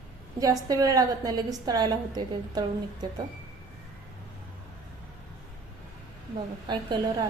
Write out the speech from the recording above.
जास्त वेळ लागत नाही, लगेच तळायला होते ते, तळून निघते. तर बघा काय कलर.